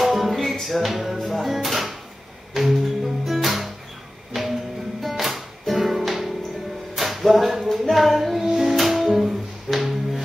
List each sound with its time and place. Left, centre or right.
0.0 s music: centre
7.0 s a sound: centre
7.9 s music: centre